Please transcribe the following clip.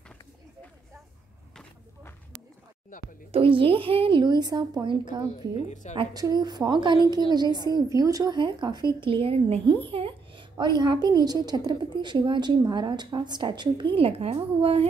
तो ये है लुइसा पॉइंट का view. Actually fog आने की वजह से व्यू जो है काफ़ी क्लियर नहीं है। और यहाँ पे नीचे छत्रपति शिवाजी महाराज का स्टैचू भी लगाया हुआ है।